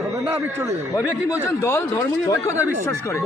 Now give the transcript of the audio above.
হবে না, আমি চলে যাবো। ববি হাকিম বলছেন দল ধর্মনিরপেক্ষতা বিশ্বাস করে।